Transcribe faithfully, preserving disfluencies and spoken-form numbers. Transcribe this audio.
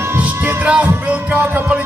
Štědrá chvilka kapely.